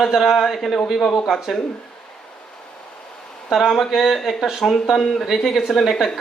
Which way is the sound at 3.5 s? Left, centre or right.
Centre.